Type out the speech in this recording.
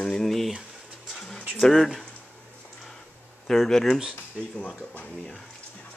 And in the third bedrooms, yeah, you can lock up behind me. Yeah.